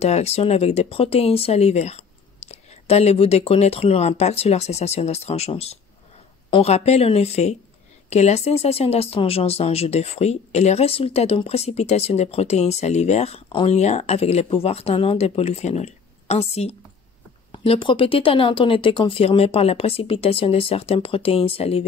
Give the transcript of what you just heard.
Interaction avec des protéines salivaires, dans le but de connaître leur impact sur la sensation d'astringence. On rappelle en effet que la sensation d'astringence d'un jus de fruits est le résultat d'une précipitation des protéines salivaires en lien avec le pouvoir tannant des polyphénols. Ainsi, les propriétés tannantes ont été confirmées par la précipitation de certaines protéines salivaires.